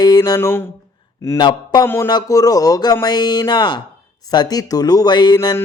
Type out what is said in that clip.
నప్పమునకు రోగమైన సతి తులువైన.